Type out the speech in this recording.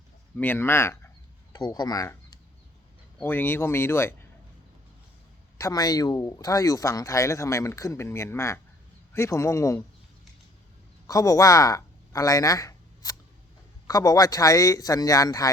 เมียนมาโทรเข้ามา โอ้อย่างนี้ก็มีด้วย ทำไมอยู่ถ้าอยู่ฝั่งไทยแล้วทำไมมันขึ้นเป็นเมียนมาเฮ้ยผมก็งง เขาบอกว่าอะไรนะ เขาบอกว่าใช้สัญญาณไทย